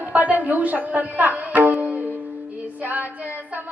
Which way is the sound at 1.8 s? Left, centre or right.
Right.